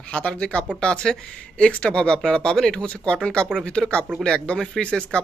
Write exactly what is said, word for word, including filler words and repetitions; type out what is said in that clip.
হাতার যে কাপড়টা আছে এক্সট্রা ভাবে আপনারা পাবেন। এটা হচ্ছে কটন কাপড়ের ভিতরে, কাপড়গুলো একদমই ফ্রি সাইজ কাপড়।